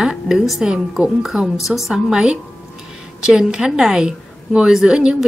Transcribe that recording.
Đứng xem cũng không sốt sắng mấy. Trên khán đài, ngồi giữa những